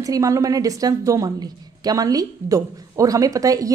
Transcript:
3 मान लो मैंने डिस्टेंस 2 मान ली, क्या मान ली 2, और हमें पता है ये।